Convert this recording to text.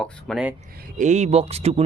মানে এই বক্সটুকু।